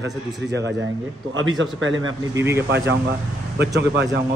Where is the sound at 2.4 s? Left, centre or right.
Centre.